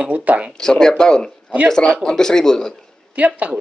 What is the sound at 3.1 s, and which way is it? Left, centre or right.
Speech, right.